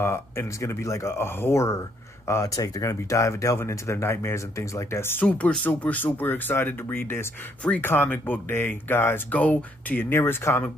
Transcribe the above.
And it's going to be like a horror take. They're going to be delving into their nightmares and things like that. Super, super, super excited to read this. Free comic book day, guys. Go to your nearest comic